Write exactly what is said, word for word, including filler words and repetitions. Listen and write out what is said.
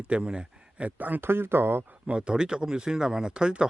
때문에 땅 토질도 뭐 돌이 조금 있습니다만 토질도.